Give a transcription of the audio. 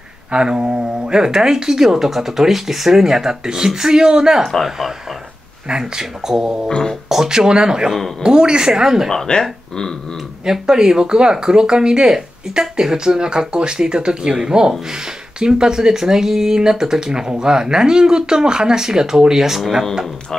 やっぱ大企業とかと取引するにあたって必要な、なんちゅうの、こう、誇張なのよ。合理性あんのよ。まあね。うんうん。やっぱり僕は黒髪で至って普通の格好をしていた時よりも、金髪でつなぎになった時の方が何事も話が通りやすくなった。